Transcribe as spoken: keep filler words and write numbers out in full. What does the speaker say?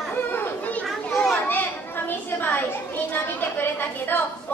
今日はね、紙芝居みんな見てくれたけど。